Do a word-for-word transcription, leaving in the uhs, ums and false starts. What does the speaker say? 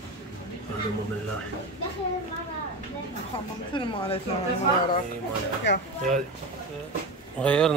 هذا مو ملاح. مثل مالتنا. غيرنا.